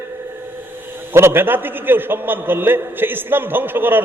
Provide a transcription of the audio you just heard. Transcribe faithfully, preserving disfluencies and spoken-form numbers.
কোন বেদাতিকে কেউ সম্মান করলে সে ইসলাম ধ্বংস করার।